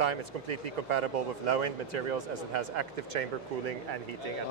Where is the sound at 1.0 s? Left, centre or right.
Right.